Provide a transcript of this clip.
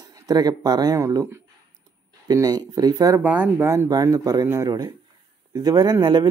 ഇത്രയൊക്കെ പറയാനുള്ളൂ. പിന്നെ Free Fire ban ban ban എന്ന് പറയുന്നവരോട് ഇതുവരെ നിലവിൽ.